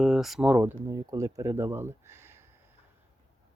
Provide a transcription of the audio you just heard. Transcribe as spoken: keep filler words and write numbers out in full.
смородиною, коли передавали.